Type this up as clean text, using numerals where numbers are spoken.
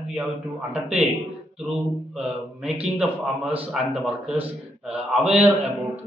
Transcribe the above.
We have to undertake through making the farmers and the workers aware about.